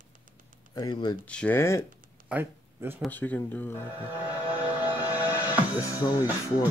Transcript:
Are you legit? This much you can do. This is only 4.